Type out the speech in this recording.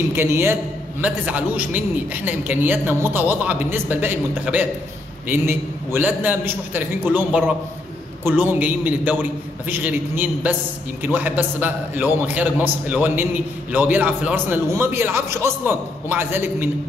إمكانيات ما تزعلوش مني، إحنا امكانياتنا متواضعة بالنسبة لباقي المنتخبات، لأن ولادنا مش محترفين كلهم بره، كلهم جايين من الدوري، مفيش غير اتنين بس، يمكن واحد بس بقى اللي هو من خارج مصر اللي هو النني اللي هو بيلعب في الارسنال وما بيلعبش أصلا، ومع ذلك من.